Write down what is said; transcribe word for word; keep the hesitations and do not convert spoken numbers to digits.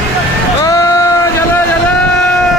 ओ, चलो चलो।